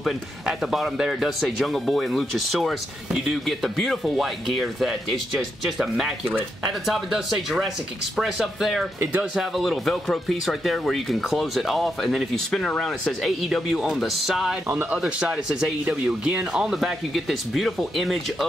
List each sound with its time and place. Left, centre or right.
0.0 s speech: centre